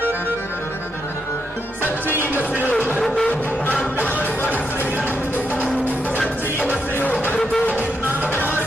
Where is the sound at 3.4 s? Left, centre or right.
Left.